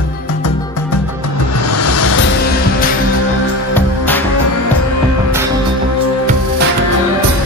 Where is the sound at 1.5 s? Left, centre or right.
Left.